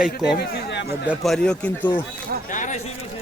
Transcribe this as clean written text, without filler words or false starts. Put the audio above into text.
কম, ব্যাপারীও কিন্তু।